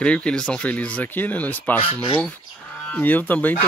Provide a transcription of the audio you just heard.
Creio que eles estão felizes aqui, né, no espaço novo. E eu também tô.